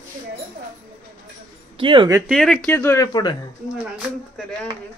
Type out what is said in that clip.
के हो गया तेरे, के दौरे पड़े हैं? घणा गलत करया है।